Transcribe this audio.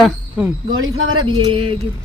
Cauliflower.